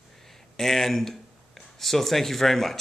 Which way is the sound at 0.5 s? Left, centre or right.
Centre.